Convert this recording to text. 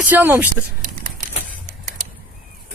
Şey almamıştır.